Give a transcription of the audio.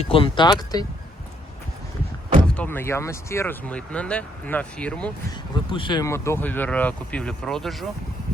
Контакти. Авто в наявності, розмитнене на фірму. Виписуємо договір купівлі-продажу.